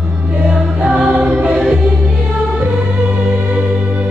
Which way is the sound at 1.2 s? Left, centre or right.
Centre.